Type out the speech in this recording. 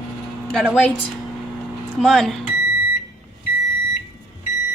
Gotta wait. Come on.